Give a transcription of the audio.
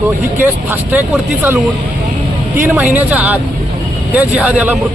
ही केस फास्टट्रॅकवरती चालवून 3 महिन्याच्या आत त्या जिहाद्याला.